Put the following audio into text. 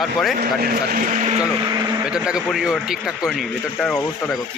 তারপরে গাড়িটা ছাড়ছি। চলো ভেতরটাকে ঠিকঠাক করে নিই, ভেতরটার অবস্থা দেখো কি।